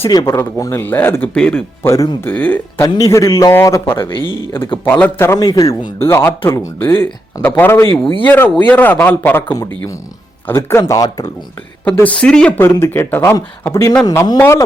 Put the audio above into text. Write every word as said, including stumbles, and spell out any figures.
ஆச்சரியப்படுறதுக்கு ஒன்றும் இல்லை. அதுக்கு பேரு பருந்து, தன்னிகர் இல்லாத பறவை. அதுக்கு பல திறமைகள் உண்டு, ஆற்றல் உண்டு. அந்த பறவை உயர உயர அதால் பறக்க முடியும், அதுக்கு அந்த ஆற்றல் உண்டு. இப்ப இந்த சிறிய பருந்து கேட்டதாம், அப்படின்னா நம்மால்.